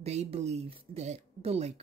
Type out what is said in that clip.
They believed that the Lakers